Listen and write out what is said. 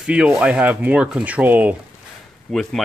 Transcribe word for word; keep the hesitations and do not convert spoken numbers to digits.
Feel I have more control with my